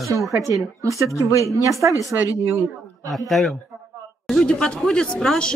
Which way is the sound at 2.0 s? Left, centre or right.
Left.